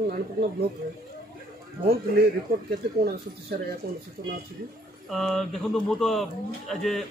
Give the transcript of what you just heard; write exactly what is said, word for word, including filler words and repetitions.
ନାରାୟଣପାଟଣା ବ୍ଲକରେ monthly report କେତେ କ'ଣ ଆସୁଛି ସାର୍, ଏହା କ'ଣ ସୂଚନା ଅଛି କି? ଦେଖନ୍ତୁ, ମୁଁ ତ ଆଜ ଏ।